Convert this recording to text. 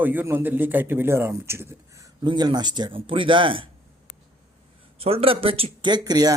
Urine வந்து league ஆகிட்டு வெளியே வர ஆரம்பிச்சிடுது. லுங்கியில் நாஸ்தி ஆகிடும். புரியுதா? சொல்கிற பேச்சு கேட்குறியா?